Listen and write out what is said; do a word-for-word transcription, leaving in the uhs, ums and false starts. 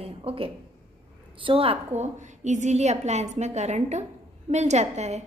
Okay, सो आपको easily appliance में current मिल जाता है।